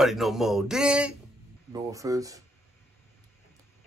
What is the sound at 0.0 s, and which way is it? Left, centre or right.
Speech, centre.